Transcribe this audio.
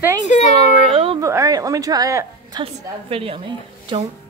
Thanks, little Rube. All right, let me try it. Test video me. Don't.